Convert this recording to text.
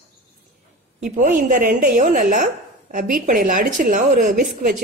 இப்போ இந்த ரெண்டையும் நல்லா பீட் பண்ணிடலாம், அடிச்சிடலாம். ஒரு விஸ்க் வச்சு.